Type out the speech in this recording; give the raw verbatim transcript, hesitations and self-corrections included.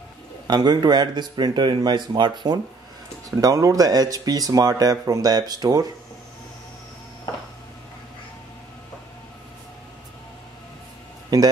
I'm going to add this printer in my smartphone. So download the H P Smart app from the App Store. In the